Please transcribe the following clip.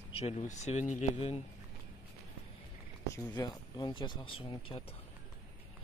Je vais aller au 7-Eleven qui est ouvert 24 heures sur 24.